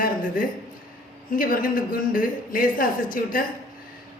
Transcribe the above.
இருந்தது. இங்கே பாருங்கள், இந்த குண்டு லேசாக அசைச்சு விட்டால்.